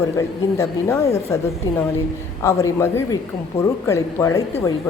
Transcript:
இந்த விநாயகர் சதுர்த்தி நாளில் அவரை மகிழ்விக்கும் பொருட்களை படைத்து வழிபடுவார்கள்.